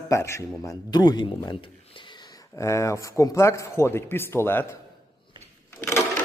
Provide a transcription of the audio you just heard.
Перший момент. Другий момент. В комплект входить пістолет.